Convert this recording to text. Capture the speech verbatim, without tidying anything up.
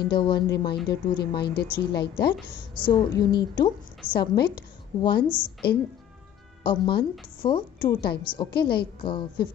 One, reminder two, reminder three, like that. So you need to submit once in a month for two times. Okay, like uh, fifteen.